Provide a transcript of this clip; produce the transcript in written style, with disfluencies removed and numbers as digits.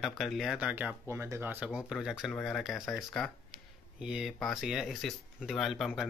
Setup कर लिया है ताकि आपको मैं दिखा सकूँ प्रोजेक्शन वगैरह कैसा है इसका। ये पास ही है, इस दीवार पर हम।